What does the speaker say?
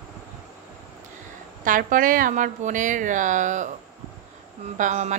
তারপরে আমার বোনের মানে।